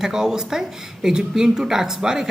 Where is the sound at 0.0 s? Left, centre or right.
Centre.